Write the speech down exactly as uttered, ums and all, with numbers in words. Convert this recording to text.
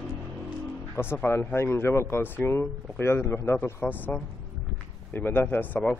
قصف على الحي من جبل قاسيون وقيادة الوحدات الخاصة بمدافع السبعة.